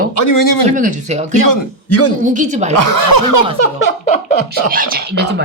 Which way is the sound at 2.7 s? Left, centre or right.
Left.